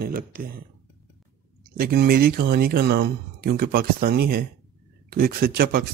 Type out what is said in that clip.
लगते हैं। लेकिन मेरी कहानी का नाम क्योंकि पाकिस्तानी है, तो एक सच्चा पाकिस्तानी।